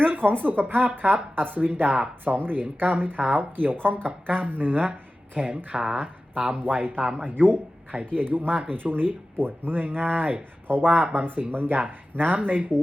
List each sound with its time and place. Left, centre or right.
0.0 s speech: right
4.9 s speech: right
5.7 s speech: centre
6.0 s speech: right
10.7 s speech: right